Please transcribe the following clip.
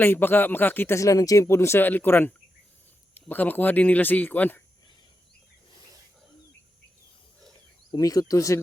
Baka makakita sila ng tiyempo dun sa likuran. Baka makuha din nila si Kuan. Umikot dun sa.